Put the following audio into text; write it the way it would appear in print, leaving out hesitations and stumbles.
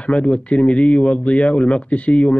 أحمد والترمذي والضياء المقدسي.